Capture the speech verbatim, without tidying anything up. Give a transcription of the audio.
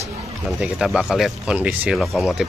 Nanti kita bakal lihat kondisi lokomotif.